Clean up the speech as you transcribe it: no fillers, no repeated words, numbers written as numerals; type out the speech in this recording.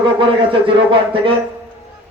করে গেছে 0 পয়েন্ট থেকে।